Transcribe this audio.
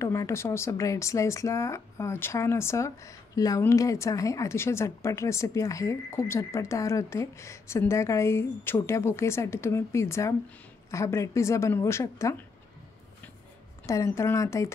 Tomato sauce bread स्लाईसला छान असं लावून घ्यायचं आहे. अतिशय झटपट रेसिपी आहे, खूप झटपट तयार होते. संध्याकाळी छोट्या भुकेसाठी तुम्ही हा ब्रेड पिझ्झा बनवू शकता. त्यानंतर आता इथे.